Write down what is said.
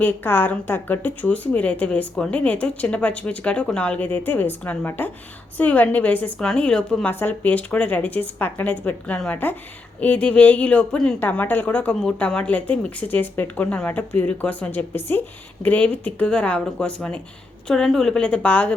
మీ కారం తగ్గట్టు చూసి మీరైతే వేసుకోండి. నేనైతే చిన్న పచ్చిమిర్చి కాబట్టి ఒక 4-5 అయితే వేసుకున్నాను అనమాట. సో ఇవన్నీ వేసేసుకున్నాను. ఈలోపు మసాలా పేస్ట్ కూడా రెడీ చేసి పక్కనైతే పెట్టుకున్నాను అనమాట. ఇది వేగిలోపు నేను టమాటాలు కూడా ఒక 3 టమాటాలు అయితే మిక్సీ చేసి పెట్టుకుంటున్నాను అనమాట, ప్యూరీ కోసం అని చెప్పేసి, గ్రేవీ తిక్కుగా రావడం కోసమని. చూడండి, ఉల్లిపాయలు అయితే బాగా